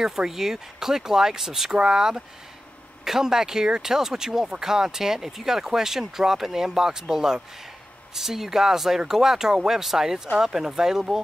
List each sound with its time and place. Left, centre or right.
0.0 s speech: centre